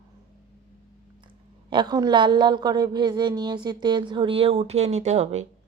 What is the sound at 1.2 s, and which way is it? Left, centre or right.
Speech, centre.